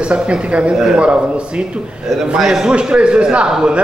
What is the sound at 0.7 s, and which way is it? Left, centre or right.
Speech, centre.